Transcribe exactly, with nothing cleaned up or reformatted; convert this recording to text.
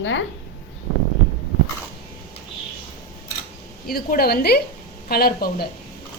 இது கூட வந்து கலர் பவுடர்.